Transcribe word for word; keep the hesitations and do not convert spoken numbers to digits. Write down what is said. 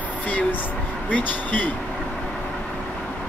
Feels which he.